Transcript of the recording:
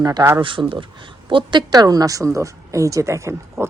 ওড়নাটা আরো সুন্দর, প্রত্যেকটার ওড়না সুন্দর। এই যে দেখেন।